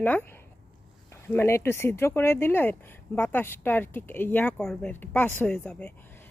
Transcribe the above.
না, মানে একটু ছিদ্র করে দিলে বাতাসটা আর কি ইয়া করবে, আর কি পাস হয়ে যাবে।